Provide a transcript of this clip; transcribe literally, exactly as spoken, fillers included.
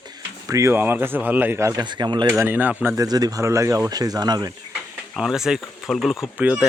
প্রিয়, আমার কাছে ভালো লাগে, কার কাছে কেমন লাগে জানি না, আপনাদের যদি ভালো লাগে অবশ্যই জানাবেন। আমার কাছে এই ফলগুলো খুব প্রিয়, তাই।